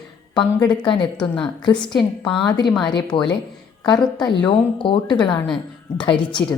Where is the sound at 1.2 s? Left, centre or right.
Centre.